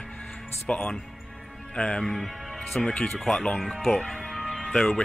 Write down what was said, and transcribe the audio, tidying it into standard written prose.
Spot on. Some of the queues were quite long, but they were